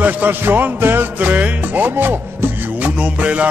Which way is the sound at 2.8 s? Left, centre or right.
Right.